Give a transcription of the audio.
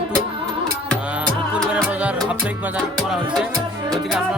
শুক্ৰবাৰে বজাৰ, সাপ্তাহিক বজাৰ কৰা হৈছে। গতিকে।